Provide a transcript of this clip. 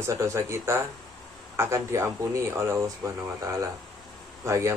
Dosa-dosa kita akan diampuni oleh Allah Subhanahu wa taala, baik yang